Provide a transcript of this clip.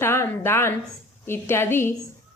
दान इत्यादी.